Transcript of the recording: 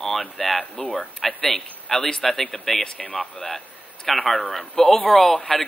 on that lure, I think. At least I think the biggest came off of that. It's kind of hard to remember. But overall, had a